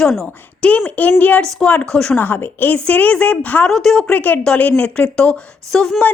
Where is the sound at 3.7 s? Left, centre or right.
Centre.